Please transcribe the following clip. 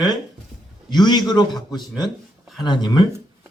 유익으로 바꾸시는 하나님을.